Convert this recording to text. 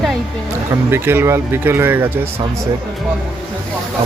এখন বিকেল হয়ে গেছে, সানসেট।